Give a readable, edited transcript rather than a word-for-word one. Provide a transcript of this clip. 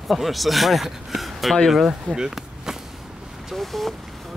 Of course. Morning. How are you, brother? Yeah. Good. Topo.